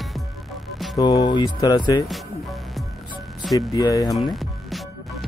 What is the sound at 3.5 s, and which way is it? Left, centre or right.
Speech, centre.